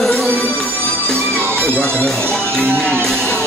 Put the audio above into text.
They rocking that hard.